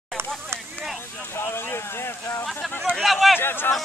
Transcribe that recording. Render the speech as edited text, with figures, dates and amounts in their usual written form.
That way.